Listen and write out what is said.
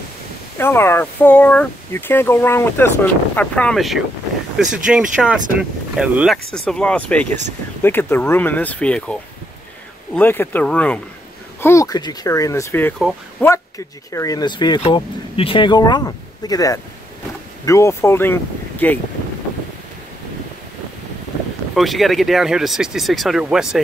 LR4, you can't go wrong with this one, I promise you. This is James Johnson at Lexus of Las Vegas. Look at the room in this vehicle. Look at the room. Who could you carry in this vehicle? What could you carry in this vehicle? You can't go wrong. Look at that. Dual folding gate. Folks, you got to get down here to 6600 West.